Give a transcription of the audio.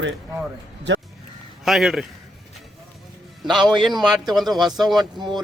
ಹ್ಞೂ ರೀ. ಹಾಂ, ಹೇಳ್ರಿ. ನಾವು ಏನು ಮಾಡ್ತೇವೆ ಅಂದ್ರೆ ಹೊಸ ಒಂಟ್ಮೂರು.